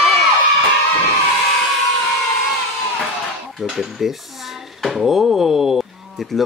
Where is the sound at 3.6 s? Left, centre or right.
Centre.